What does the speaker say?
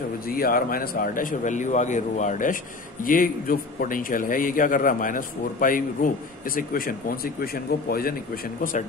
G R minus R dash और value आ गई रो are dash. ये जो पोटेंशियल है ये क्या कर रहा है, -4 पाई रो, इस इक्वेशन, कौन सी इक्वेशन को, पॉइजन इक्वेशन को।